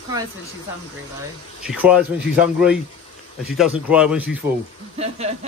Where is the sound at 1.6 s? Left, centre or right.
Centre.